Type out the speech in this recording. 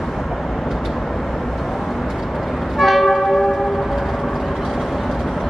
(no speech)